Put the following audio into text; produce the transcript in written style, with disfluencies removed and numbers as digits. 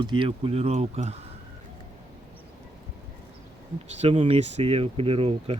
Тут є окуліровка. В цьому місці є окуліровка.